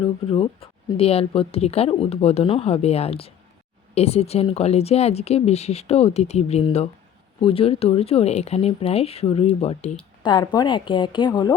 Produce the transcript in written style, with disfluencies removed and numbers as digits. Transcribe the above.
রূপ দেয়াল পত্রিকার উদ্বোধনও হবে আজ। এসেছেন কলেজে আজকে বিশিষ্ট অতিথিবৃন্দ। পুজোর তোড়জোড় এখানে প্রায় শুরুই বটে। তারপর একে একে হলো।